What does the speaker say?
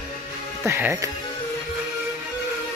What the heck?